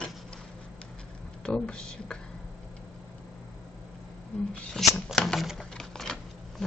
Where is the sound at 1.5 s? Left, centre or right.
Centre.